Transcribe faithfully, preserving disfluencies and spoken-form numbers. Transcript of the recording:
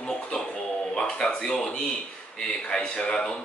々とこう湧き立つように、えー、会社がどん